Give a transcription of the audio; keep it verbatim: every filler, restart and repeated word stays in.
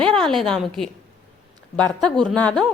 రాలేదు ఆమెకి. భర్త గురునాథం.